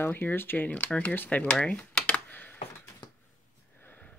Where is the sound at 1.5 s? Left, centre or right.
Centre.